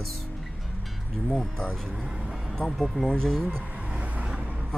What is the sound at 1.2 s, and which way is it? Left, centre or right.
Speech, centre.